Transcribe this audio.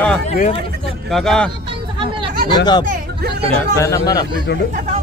Kaka, wake up.